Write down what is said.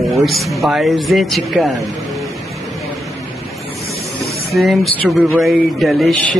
It's Baize chicken. Seems to be very delicious.